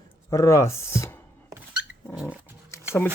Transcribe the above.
Раз. Саме.